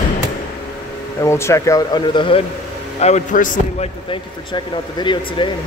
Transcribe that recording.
And we'll check out under the hood. I would personally like to thank you for checking out the video today and